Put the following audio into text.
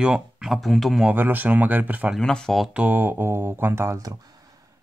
Appunto muoverlo, se non magari per fargli una foto o quant'altro.